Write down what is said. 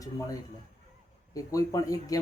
મળે એટલે કે કોઈ પણ એક ગેમ.